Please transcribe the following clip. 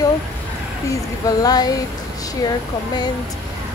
Please give a like, share, comment.